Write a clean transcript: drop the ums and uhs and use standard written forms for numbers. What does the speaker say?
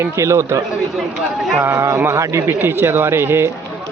केलं होतं. महाडीबीटीच्याद्वारे हे.